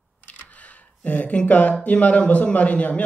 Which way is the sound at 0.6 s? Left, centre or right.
Left.